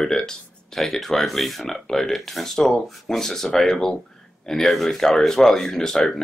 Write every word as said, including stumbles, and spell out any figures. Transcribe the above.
It, take it to Overleaf and upload it to install. Once it's available in the Overleaf gallery as well, you can just open